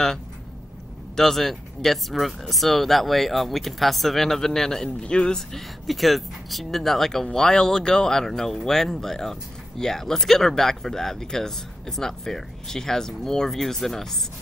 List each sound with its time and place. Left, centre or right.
1.1 s speech: centre
4.8 s speech: centre
5.5 s speech: centre